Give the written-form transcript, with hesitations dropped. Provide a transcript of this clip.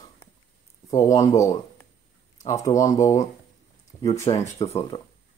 For one bowl. After one bowl, you change the filter.